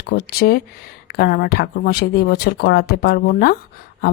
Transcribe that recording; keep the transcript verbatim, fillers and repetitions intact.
করছে, কারণ আমরা ঠাকুরমশাই দিয়ে এবছর করাতে পারবো না।